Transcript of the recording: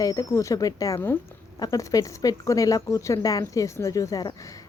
అయితే కూర్చోబెట్టాము. అక్కడ స్పెట్స్ పెట్టుకొని ఎలా కూర్చొని డ్యాన్స్ చేస్తుందో చూసారా.